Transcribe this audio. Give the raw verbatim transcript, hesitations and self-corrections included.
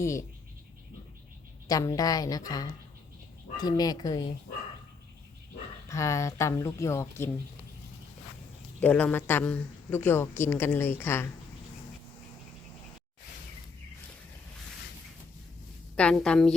จำได้นะคะ ที่แม่เคย พาตำลูกยอกิน เดี๋ยวเรามาตำลูกยอกินกันเลยค่ะ การตำ